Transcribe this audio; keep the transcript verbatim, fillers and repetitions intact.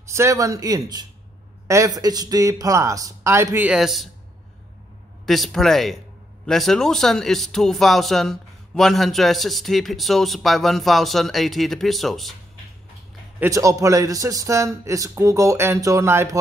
seven inch F H D plus I P S display. Resolution is two thousand one hundred sixty pixels by one thousand eighty pixels. Its operating system is Google Android nine.